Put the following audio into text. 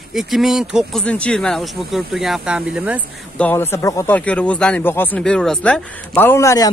2009-yil mana ushbu ko'rib turgan avtomobilimiz. Xudo xolasa bir qator ko'rib o'zlarining bahosini beraverasizlar. Balonlari ham.